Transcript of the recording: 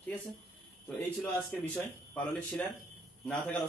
ঠিক আছে, তো এই ছিল আজকের বিষয় পাললিক শিলার না থাকার।